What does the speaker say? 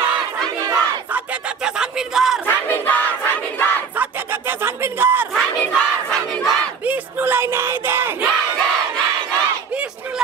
सत्य तथ्य छानबिन गर, सत्य तथ्य छानबिन गर। विष्णुलाई न्याय दे, विष्णुलाई।